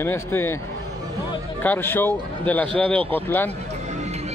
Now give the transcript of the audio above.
En este car show de la ciudad de Ocotlán.